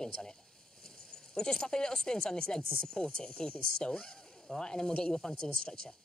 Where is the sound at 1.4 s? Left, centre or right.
Left.